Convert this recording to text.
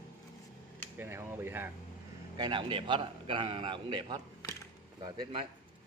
Cây này không có bị hàng. Cây nào cũng đẹp hết, cái thằng nào cũng đẹp hết. Rồi test máy.